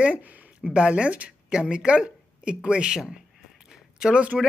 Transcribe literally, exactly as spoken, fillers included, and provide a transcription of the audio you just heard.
Balanced chemical equation. चलो student.